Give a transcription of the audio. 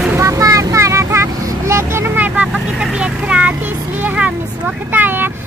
Park आना था लेकिन हमारे पापा की तबीयत खराब थी, इसलिए हम इस वक्त आए हैं।